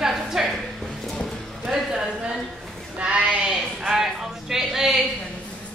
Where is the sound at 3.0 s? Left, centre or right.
Right.